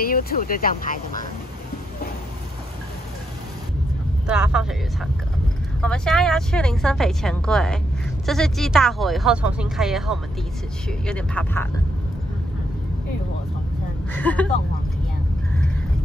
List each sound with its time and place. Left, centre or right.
0.0 s speech: left
4.3 s a woman's voice: centre
14.1 s a woman's voice: centre